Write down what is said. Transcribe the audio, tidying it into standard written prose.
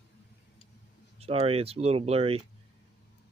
Sorry, it's a little blurry.